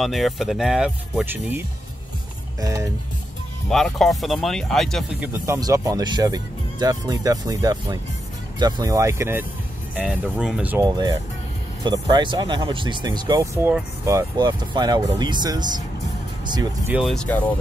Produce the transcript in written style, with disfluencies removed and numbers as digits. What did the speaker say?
On there for the nav, what you need, and a lot of car for the money. I definitely give the thumbs up on the Chevy. Definitely, definitely, definitely, definitely liking it. And the room is all there. For the price, I don't know how much these things go for, but we'll have to find out what a lease is, see what the deal is. Got all the